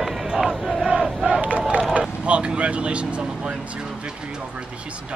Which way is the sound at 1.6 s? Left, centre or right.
Centre.